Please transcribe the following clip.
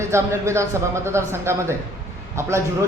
जामनेर विधानसभा मतदारसंघामध्ये आपला झिरो.